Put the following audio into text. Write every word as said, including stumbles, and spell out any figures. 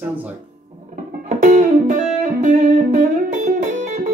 Sounds like.